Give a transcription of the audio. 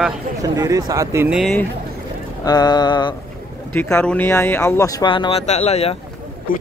Sendiri saat ini dikaruniai Allah Subhanahu wa taala ya.